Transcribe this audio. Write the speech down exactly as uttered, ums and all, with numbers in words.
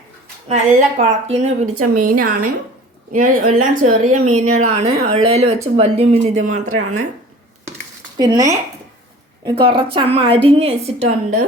നല്ല കുളത്തിൽ നിന്ന് പിടിച്ച മീനാണ്. ഇത് എല്ലാം ചെറിയ മീനുകളാണ്. ഉള്ളതിൽ വെച്ച് വലിയ മീൻ ഇത് മാത്രമാണ്. പിന്നെ കുറച്ചമ്മ അരിഞ്ഞ് വെച്ചിട്ടുണ്ട്.